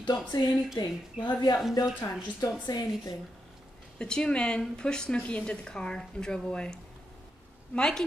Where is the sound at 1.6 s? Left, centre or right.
Centre.